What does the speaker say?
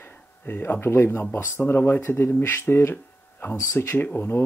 Abdullah İbn Abbasdan rəvayət edilmişdir. Hansı ki onu